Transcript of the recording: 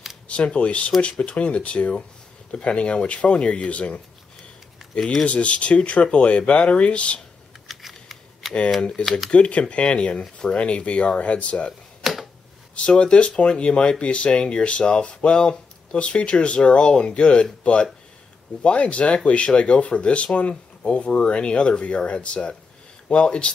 Simply switch between the two depending on which phone you're using. It uses two AAA batteries and is a good companion for any VR headset. So at this point you might be saying to yourself, well, those features are all and good, but why exactly should I go for this one over any other VR headset? Well, it's